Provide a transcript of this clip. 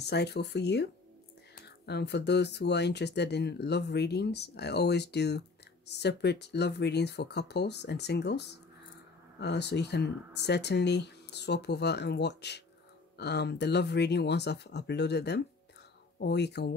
Insightful for you. For those who are interested in love readings, I always do separate love readings for couples and singles. So you can certainly swap over and watch the love reading once I've uploaded them, or you can